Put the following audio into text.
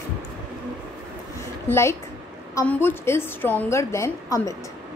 Like Ambuj is stronger than Amit.